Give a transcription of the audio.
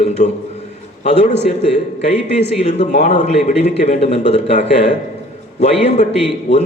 அதோடு சேர்த்து கைபேசியிலிருந்து மாணவர்களை விடுவிக்க வேண்டும் என்பதற்காக வையம்பட்டி